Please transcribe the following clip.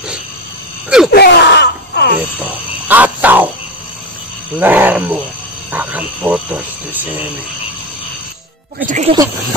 Itu atau lehermu akan putus di sini.